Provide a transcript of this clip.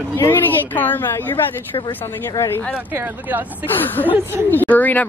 You're gonna get karma. You're about to trip or something. Get ready. I don't care. Look at how sick this is. Brewing up.